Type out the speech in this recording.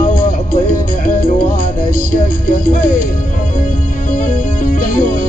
واعطيني عنوان الشقة. لعيون.